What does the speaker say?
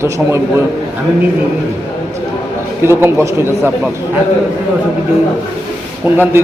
তো সময় আমি নিজে নিজে। কীরকম কষ্ট হইতেছে আপনার? অসুবিধা। কোনখান থেকে?